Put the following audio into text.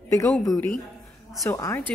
Big old booty. So I do.